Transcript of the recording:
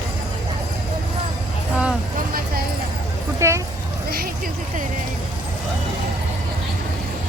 हा. मम्मा, चाल ना. कुठे? नाही.